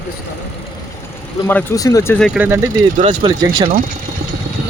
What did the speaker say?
ఇప్పుడు మనకు చూసింది వచ్చేసి ఇక్కడ ఏంటంటే ఇది దురాజ్పల్లి జంక్షను.